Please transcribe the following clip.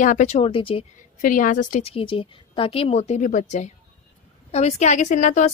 यहाँ पे छोड़ दीजिए, फिर यहाँ से स्टिच कीजिए ताकि मोती भी बच जाए। अब इसके आगे सिलना तो।